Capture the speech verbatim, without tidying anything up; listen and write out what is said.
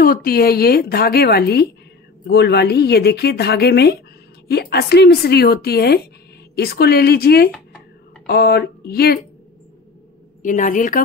होती है ये धागे वाली, गोल वाली, ये देखिए धागे में ये असली मिश्री होती है, इसको ले लीजिए। और ये ये नारियल का।